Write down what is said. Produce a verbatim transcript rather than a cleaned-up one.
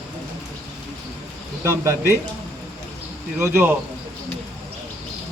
చూద్దాం దాన్ని. ఈరోజు.